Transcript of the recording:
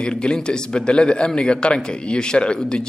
Hirgelinta isbedelada amniga qaranka iyo sharci.